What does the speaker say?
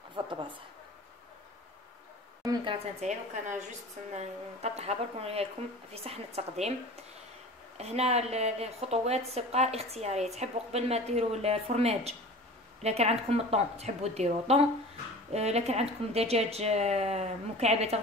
في الطباسه. من الكراتان تاعي دوك أنا juste نقطعها برك ونوريها لكم في صحن التقديم. هنا الخطوات تبقى اختيارية، تحبوا قبل ما ديروا الفرماج الا كان عندكم ال thon تحبوا ديروا thon، الا كان عندكم دجاج مكعبات.